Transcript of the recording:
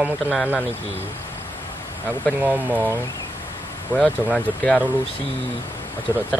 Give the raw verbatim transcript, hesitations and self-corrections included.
Ngomong tenanan iki. Aku pengen ngomong, kowe aja nglanjutke karo Lucy. Aja tok.